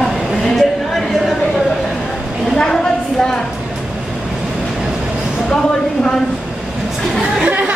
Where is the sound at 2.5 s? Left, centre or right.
Centre.